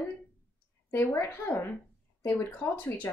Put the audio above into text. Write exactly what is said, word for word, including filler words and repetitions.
They were at home, they would call to each